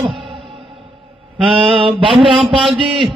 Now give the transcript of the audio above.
Babu Rampal ji.